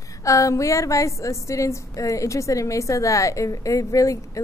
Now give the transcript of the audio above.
We advise students interested in MESA that it really